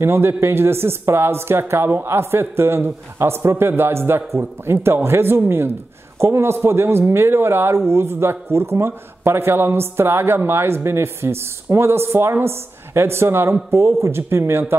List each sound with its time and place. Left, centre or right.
0.0 s speech: right